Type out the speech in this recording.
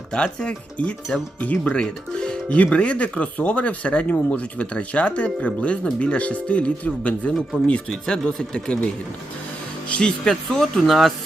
Комплектаціях, і це гібриди. Гібриди, кросовери в середньому можуть витрачати приблизно біля 6 літрів бензину по місту, і це досить таки вигідно. 6500 у нас.